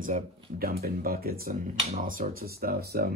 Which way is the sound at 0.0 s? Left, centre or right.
Right.